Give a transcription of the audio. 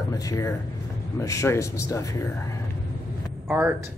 Here. I'm going to show you some stuff here. Art.